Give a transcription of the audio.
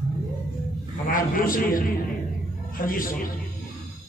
हमारी दूसरी हदीस सुना।